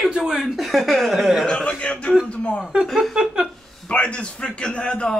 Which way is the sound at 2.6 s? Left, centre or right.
Centre.